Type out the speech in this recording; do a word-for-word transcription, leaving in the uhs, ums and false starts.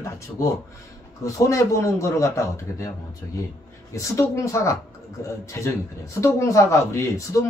낮추고 그 손해 보는 거를 갖다가 어떻게 돼요? 뭐 저기 수도공사가 그 재정이 그래요. 수도공사가 우리 수도.